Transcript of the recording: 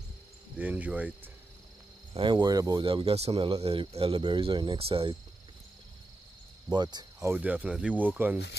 They enjoy it. I ain't worried about that. We got some elderberries on the next side. But I'll definitely work on